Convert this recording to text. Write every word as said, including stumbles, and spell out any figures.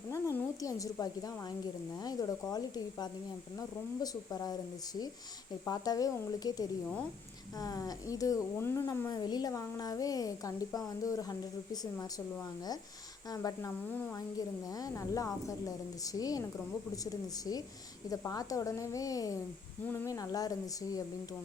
அப்படின்னா நான் நூற்றி அஞ்சு ரூபாய்க்கு தான் வாங்கியிருந்தேன். இதோட குவாலிட்டி பார்த்தீங்க அப்படின்னா ரொம்ப சூப்பராக இருந்துச்சு. இது பார்த்தாவே உங்களுக்கே தெரியும். இது ஒன்று நம்ம வெளியில் வாங்கினாவே கண்டிப்பாக வந்து ஒரு ஹண்ட்ரட் ருபீஸ் இது மாதிரி சொல்லுவாங்க. பட் நான் மூணு வாங்கியிருந்தேன். நல்ல ஆஃபரில் இருந்துச்சு. எனக்கு ரொம்ப பிடிச்சிருந்துச்சி. இதை பார்த்த உடனேவே மூணுமே நல்லா இருந்துச்சு அப்படின்னு தோணுச்சு.